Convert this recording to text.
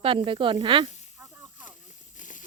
ปั่นไปก่อนฮะ